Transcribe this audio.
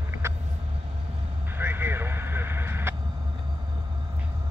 Reageren, 160.